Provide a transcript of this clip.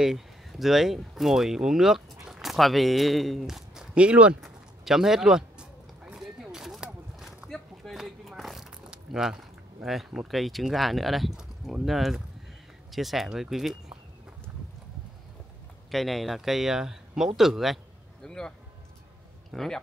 Dưới ngồi uống nước khỏi phải nghĩ luôn, chấm hết luôn. Anh giới thiệu chú là tiếp một cây lê kim mai. Vâng, đây một cây trứng gà nữa đây, muốn chia sẻ với quý vị. Cây này là cây mẫu tử anh. Đúng rồi. Đó. Đẹp.